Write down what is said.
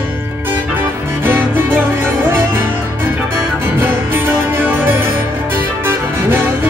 Love the one you with. Love the one you're with. Love the